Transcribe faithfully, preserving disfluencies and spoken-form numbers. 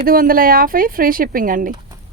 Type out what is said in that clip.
ఐదు వందల యాభై ఫ్రీ షిప్పింగ్ అండి.